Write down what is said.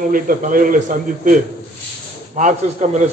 உள்ளிட்ட தலைவர்களை சந்தித்து மார்க்சிஸ்ட் கம்யூனிஸ்ட்.